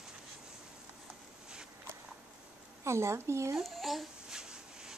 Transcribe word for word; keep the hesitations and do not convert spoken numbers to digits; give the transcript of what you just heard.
I love you.